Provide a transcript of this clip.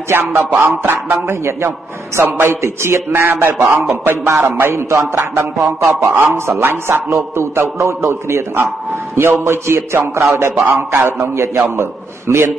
ចាំដល់ព្រះអង្គត្រាស់ដឹងទេញាតិញោម។ សំបីទៅជាតិណាដែលព្រះអង្គបំពេញបារមីមិនទាន់ត្រាស់ដឹងផង ក៏ព្រះអង្គស្រឡាញ់សត្វលោកទូទៅដូចគ្នាទាំងអស់។ ញោមមើលជាតិចុងក្រោយដែលព្រះអង្គកើតនោះ ញាតិញោមមើលមាន